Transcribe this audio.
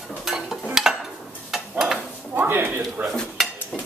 What? You can't be at the refugee.